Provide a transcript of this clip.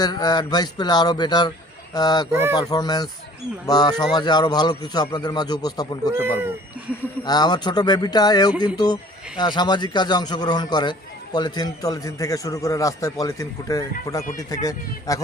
Advice পেলে আরও better কোনো পারফরমেন্স বা সমাজে আরও ভালো কিছু আপনাদের মাঝে উপস্থাপন করতে পারবো। আমার ছোট বেবিটা এও কিন্তু সামাজিক কাজে অংশগ্রহণ করে, পলিথিন টলিথিন থেকে শুরু করে রাস্তায় পলিথিন খোটাখুটি থেকে এখন।